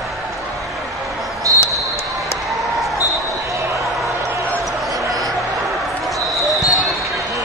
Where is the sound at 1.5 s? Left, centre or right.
Right.